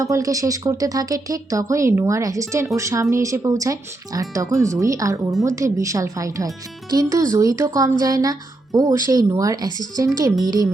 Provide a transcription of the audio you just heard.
সকলকে শেষ করতে থাকে। ঠিক তখনই নোয়ার অ্যাসিস্ট্যান্ট ওর সামনে এসে পৌঁছায়, আর তখন জয়ী আর ওর মধ্যে বিশাল ফাইট হয়। কিন্তু জয়ী তো কম যায় না, ও সেই নোয়ার অ্যাসিস্ট্যান্টকে মেরে।